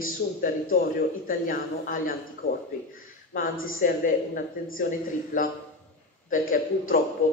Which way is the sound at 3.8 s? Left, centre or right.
Left.